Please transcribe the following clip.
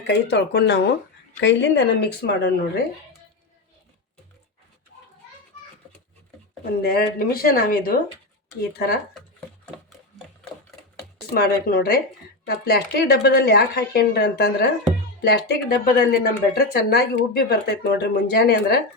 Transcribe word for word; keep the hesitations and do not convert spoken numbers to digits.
ಕೈ ತೊಳ್ಕೊಂಡು ನಾವು ಕೈಲಿಂದ ಮಿಕ್ಸ್ ಮಾಡೋಣ ನೋಡ್ರಿ. ಒಂದೆರಡು ನಿಮಿಷ ನಾವಿದು ಈ ಥರ ಮಿಕ್ಸ್ ಮಾಡ್ಬೇಕು ನೋಡ್ರಿ. ನಾ ಪ್ಲಾಸ್ಟಿಕ್ ಡಬ್ಬದಲ್ಲಿ ಯಾಕೆ ಹಾಕೇನ್ರಿ ಅಂತಂದ್ರೆ, ಪ್ಲಾಸ್ಟಿಕ್ ಡಬ್ಬದಲ್ಲಿ ನಮ್ಮ ಬೆಟ್ರ್ ಚೆನ್ನಾಗಿ ಉಬ್ಬಿ ಬರ್ತೈತೆ ನೋಡ್ರಿ ಮುಂಜಾನೆ ಅಂದ್ರೆ.